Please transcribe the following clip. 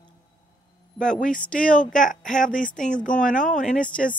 But we still have these things going on, and it's just